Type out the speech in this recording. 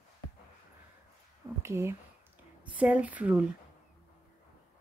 Okay, self rule.